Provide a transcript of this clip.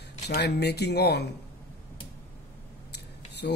So I am making on. So